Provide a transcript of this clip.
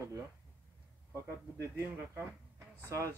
Oluyor. Fakat bu dediğim rakam sadece